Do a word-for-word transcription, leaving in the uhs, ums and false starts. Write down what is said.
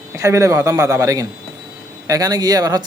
খাই ফেলে হতাম বাদ আবার এখানে এখানে গিয়ে আবার হচ্ছে।